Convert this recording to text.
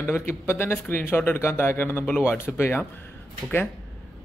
വേണ്ടവർക്ക് ഇപ്പം തന്നെ സ്ക്രീൻഷോട്ട് എടുക്കാൻ താഴെ നമ്പറിൽ വാട്സപ്പ് ചെയ്യാം. ഓക്കെ.